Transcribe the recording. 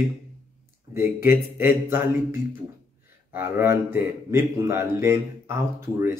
They get elderly people around them. Make una learn how to.